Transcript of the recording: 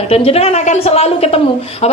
Dan jenengan akan selalu ketemu.